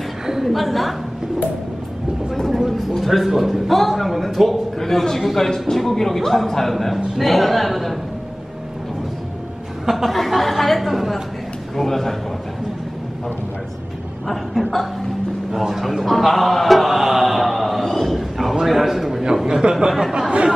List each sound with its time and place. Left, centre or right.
0.5 s a man's voice: centre
2.5 s a man's voice: centre
4.7 s a man's voice: centre
9.8 s chuckle: centre
10.1 s a man's voice: centre
14.2 s a man's voice: centre
15.5 s music: centre
19.4 s speech: centre